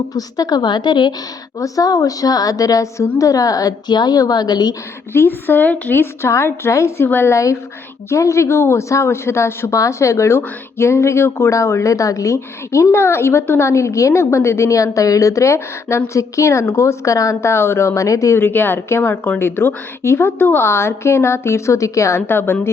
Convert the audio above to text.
ಪುಸ್ತಕವಾದರೆ ಹೊಸ ವರ್ಷ ಅದರ ಸುಂದರ ಅಧ್ಯಾಯವಾಗಲಿ. Reset, restart, rise your life. ಎಲ್ರಿಗೂ ಹೊಸ ವರ್ಷದ ಶುಭಾಶಯಗಳು. ಎಲ್ರಿಗೂ ಕೂಡ ಒಳ್ಳೆಯದಾಗಲಿ. ಇನ್ನು ಇವತ್ತು ನಾನು ಇಲ್ಲಿಗೆ ಏನಕ್ಕೆ ಬಂದಿದ್ದೀನಿ ಅಂತ ಹೇಳಿದ್ರೆ, ನಮ್ಮ ಚಿಕ್ಕಿ ನನಗೋಸ್ಕರ ಅಂತ ಅವರ ಮನೆ ದೇವರಿಗೆ ಹರಕೆ ಮಾಡ್ಕೊಂಡಿದ್ರು. ಇವತ್ತು ಆ ಹರಕೆನ ತೀರ್ಸೋದಕ್ಕೆ ಅಂತ.